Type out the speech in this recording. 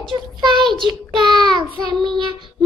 Eu saí de casa, minha.